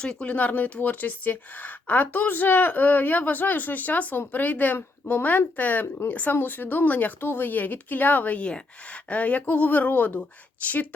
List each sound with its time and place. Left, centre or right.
0.0 s speech: centre